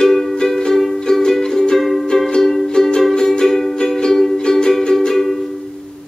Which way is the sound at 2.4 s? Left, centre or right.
Centre.